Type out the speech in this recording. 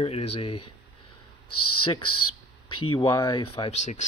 It is a 6PY56